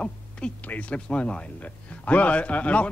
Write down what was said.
Completely slips my mind. Well, I